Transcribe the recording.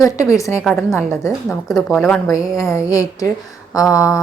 ഒറ്റ ബീഡ്സിനെക്കാട്ടും നല്ലത് നമുക്കിതുപോലെ 1/8.